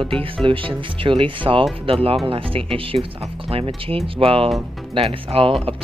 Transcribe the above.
These solutions truly solve the long-lasting issues of climate change? Well, that is all up